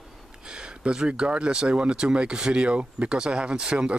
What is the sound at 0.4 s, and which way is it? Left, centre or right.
Speech, centre.